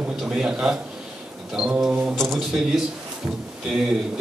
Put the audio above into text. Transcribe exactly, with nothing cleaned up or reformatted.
Muito bem acá. Então, estou muito feliz por ter.